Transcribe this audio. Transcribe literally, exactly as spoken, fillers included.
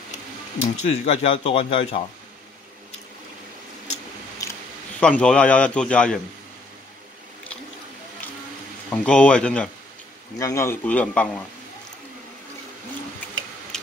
嗯，自己在家豆干下去炒，蒜头辣椒再多加一点，很够味，真的。你看那个不是很棒吗？